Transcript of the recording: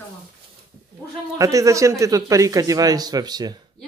Уже А ты зачем ты тут парик одеваешь вообще?